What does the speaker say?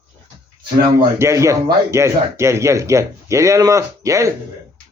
Tramvay, Gel gel. Gel tramvay, uçak. gel gel gel. Gel yanıma. Gel.